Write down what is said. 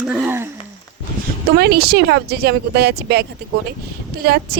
তোমরা নিশ্চয়ই ভাবছো যে আমি কোথায় যাচ্ছি ব্যাগ হাতে করে। তো যাচ্ছি।